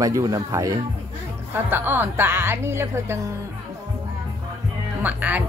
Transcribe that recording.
มาอยู่นำไผ เขาตาอ่อนตาอันนี้แล้วเพิ่นจัง มาอ่าน